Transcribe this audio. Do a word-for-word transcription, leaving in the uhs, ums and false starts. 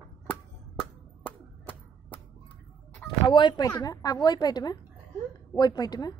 आब ओहि पेटमे, आब ओहि पेटमे, ओहि पेटमे।